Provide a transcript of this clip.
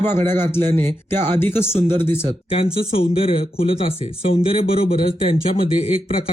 बांगड्या घातल्याने त्या अधिकच सुंदर दिसत. त्यांचं सौंदर्य खुलत असे. सौंदर्य बरोबरच त्यांच्यामध्ये एक प्रकार.